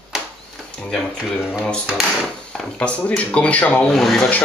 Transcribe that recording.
Andiamo a chiudere la nostra impastatrice. Cominciamo a 1, gli facciamo.